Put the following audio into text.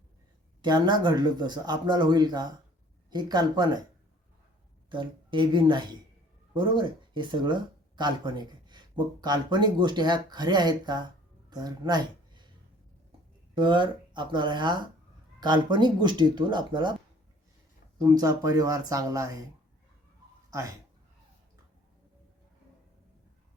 त्यांना घडलं तसं आपणाला होईल का? हे कल्पना आहे, तर ते बी नाही, बरोबर आहे. हे सगळं काल्पनिक आहे. मग काल्पनिक गोष्टी ह्या खऱ्या आहेत का? तर नाही. तर आपणाला ह्या काल्पनिक गोष्टीतून आपणाला तुमचा परिवार चांगला आहे.